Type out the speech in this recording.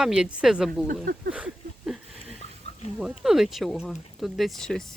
Пам'ять все забула. Вот. Ну нічого, тут десь щось.